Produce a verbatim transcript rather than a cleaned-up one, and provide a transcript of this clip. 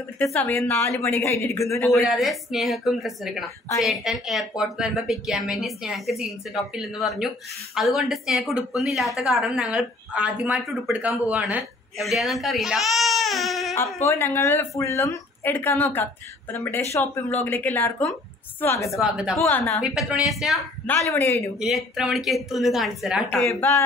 ഇവിടുത്തെ സമയം നാല് മണി കഴിഞ്ഞിരിക്കുന്നു. കൂടാതെ സ്നേഹക്കും ഡ്രസ് എടുക്കണം. ചേട്ടൻ എയർപോർട്ടിൽ വരുമ്പോ പിക്ക് ചെയ്യാൻ വേണ്ടി സ്നേഹക്ക് ജീൻസ് ടോപ്പ് ഇല്ലെന്ന് പറഞ്ഞു. അതുകൊണ്ട് സ്നേഹക്ക് ഉടുപ്പൊന്നും ഇല്ലാത്ത കാരണം ഞങ്ങൾ ആദ്യമായിട്ട് ഉടുപ്പെടുക്കാൻ പോവാണ്. എവിടെയാന്ന് നമുക്കറിയില്ല. അപ്പോ ഞങ്ങൾ ഫുള്ളും എടുക്കാൻ നോക്കാം. അപ്പൊ നമ്മുടെ ഷോപ്പിംഗ് വ്ലോഗിലേക്ക് എല്ലാവർക്കും സ്വാഗതം. സ്വാഗതം. പോവാന്നാ? ഇപ്പൊ എത്ര മണിയാ സ്നേഹ? നാല് മണി കഴിഞ്ഞു. ഇനി എത്ര മണിക്ക് എത്തുമെന്ന് കാണിച്ചു തരാം. ബൈ.